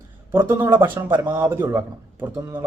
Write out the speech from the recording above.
പുറത്തുനിന്നുള്ള ഭക്ഷണം പരമാവധി ഒഴിവാക്കണം. പുറത്തുനിന്നുള്ള